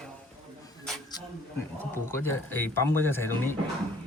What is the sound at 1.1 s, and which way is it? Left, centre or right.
Speech, centre.